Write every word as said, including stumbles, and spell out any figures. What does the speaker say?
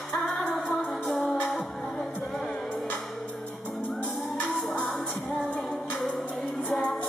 I don't wanna go another day. So I'm telling you exactly.